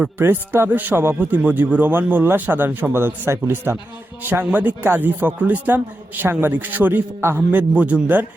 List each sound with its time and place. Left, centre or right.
0.2 s speech: right